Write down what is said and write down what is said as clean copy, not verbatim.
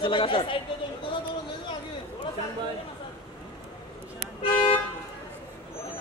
लगा सर।